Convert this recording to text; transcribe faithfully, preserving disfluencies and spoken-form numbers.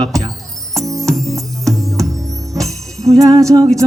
친구야 저기.